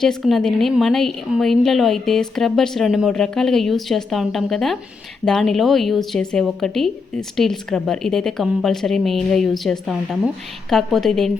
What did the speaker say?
చేసుకున్న దీనిని మన ఇండ్లలో అయితే స్క్రబ్బర్స్ 2-3 రకాలుగా యూజ్ చేస్తూ ఉంటాం కదా, దానిలో యూజ్ చేసే ఒకటి స్టీల్ స్క్రబ్బర్. ఇదైతే కంపల్సరీ మెయిన్గా యూజ్ చేస్తూ ఉంటాము. కాకపోతే ఇది.